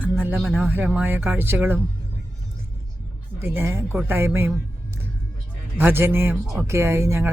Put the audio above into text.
നല്ല മനോഹരമായ കാഴ്ചകളും പിന്നെ കൂട്ടായ്മയും ഭജനയും ഒക്കെയായി ഞങ്ങൾ.